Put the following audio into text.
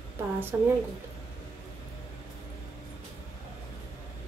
Passo a minha agulha.